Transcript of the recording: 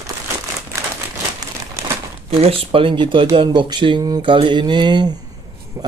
Oke guys, paling gitu aja unboxing kali ini.